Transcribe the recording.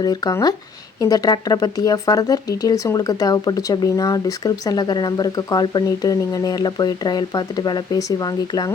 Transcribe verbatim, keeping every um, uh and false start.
சொல்லியிருக்காங்க. இந்த டிராக்டரை பற்றிய ஃபர்தர் டீட்டெயில்ஸ் உங்களுக்கு தேவைப்பட்டுச்சு அப்படின்னா டிஸ்கிரிப்ஷனில் இருக்கிற நம்பருக்கு கால் பண்ணிவிட்டு நீங்கள் நேரில் போய் ட்ரையல் பார்த்துட்டு விலை பேசி வாங்கிக்கலாங்க.